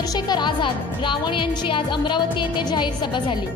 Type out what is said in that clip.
चंद्रशेखर आझाद रावण यांची आज अमरावती येथे जाहीर सभा झाली.